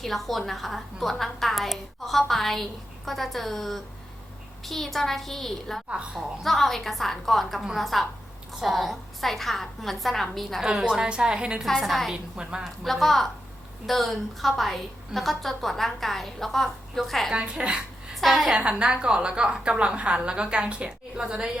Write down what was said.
ทีละคนนะคะ ตรวจร่างกาย พอเข้าไปก็จะเจอพี่เจ้าหน้าที่แล้ว ฝากของ ต้องเอาเอกสารก่อนกับโทรศัพท์ของใส่ถาดเหมือนสนามบินนะ เออ ทุกคน ใช่ใช่ให้นึกถึง ใช่ สนามบินเหมือนมาก แล้วก็เดินเข้าไป แล้วก็จะตรวจร่างกาย แล้วก็ยกแขน กางแขน ใช่ กางแขนหันหน้าก่อนแล้วก็กำลังหันแล้วก็กางแขนเราจะได้